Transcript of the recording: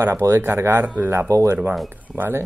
Para poder cargar la power bank, ¿vale?